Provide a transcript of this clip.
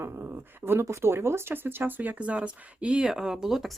Воно повторювалось час від часу, як і зараз, і було так.